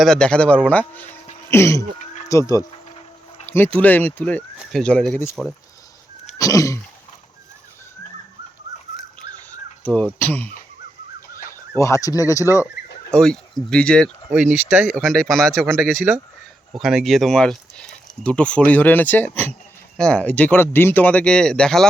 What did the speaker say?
আর দেখাতে পারবো না। তোল তোল, এমনি তুলে ফের জলে রেখে দিস পরে। তো ও হাত ছিপ নিয়ে গেছিলো ওই ব্রিজের ওই নিচটায়, ওখানটায় পানা আছে, ওখানটায় গেছিলো। ওখানে গিয়ে তোমার দুটো ফলি ধরে এনেছে। হ্যাঁ, যে কটা ডিম তোমাদেরকে দেখালাম।